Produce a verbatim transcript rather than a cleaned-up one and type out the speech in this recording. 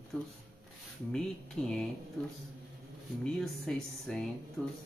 Mil e quinhentos, mil seiscentos.